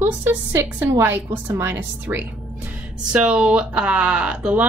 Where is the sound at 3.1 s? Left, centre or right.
Centre.